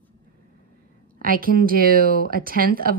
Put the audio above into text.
I can do a tenth of